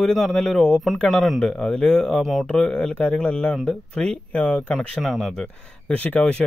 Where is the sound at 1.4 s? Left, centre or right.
Centre.